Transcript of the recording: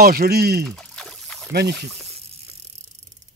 Oh, joli! Magnifique.